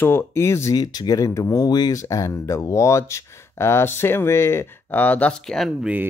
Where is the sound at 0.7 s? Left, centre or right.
Left.